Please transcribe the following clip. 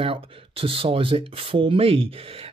Out to size it for me.